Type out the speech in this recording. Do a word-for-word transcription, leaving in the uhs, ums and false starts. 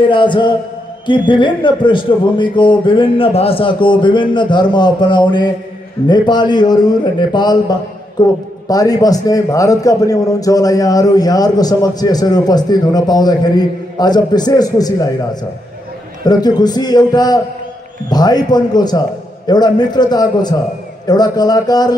छ कि विभिन्न पृष्ठभूमिको, विभिन्न भाषाको, विभिन्न धर्म अपनाउने नेपालीहरू र नेपालको पारी बस्ने भारतका पनि हुनुहुन्छ होला यहाँहरू, यहाँहरूको समक्ष यसरी उपस्थित हुन पाउँदाखेरि आज विशेष खुसी लागिरहेछ। र त्यो खुसी एउटा भाइपनको छ, एउटा मित्रताको छ, एउटा कलाकार।